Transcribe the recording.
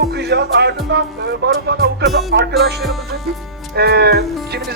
Okuyacağız. Ardından barodan avukatı arkadaşlarımızın kiminiz